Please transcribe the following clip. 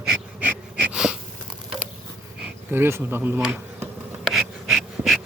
Görüyorsunuz bakın dumanı.